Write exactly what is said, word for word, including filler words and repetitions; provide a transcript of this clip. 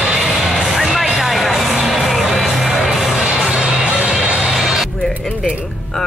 I might die, guys. Maybe. We're ending our